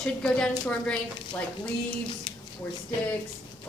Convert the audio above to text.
Should go down a storm drain, like leaves or sticks.